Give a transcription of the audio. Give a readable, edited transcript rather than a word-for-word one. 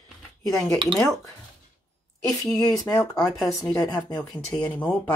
You then get your milk. If you use milk, I personally don't have milk in tea anymore, but